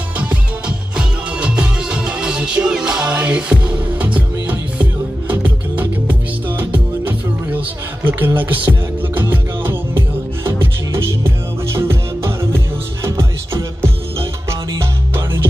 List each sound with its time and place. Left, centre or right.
0.2 s music: centre; by 15.4 s right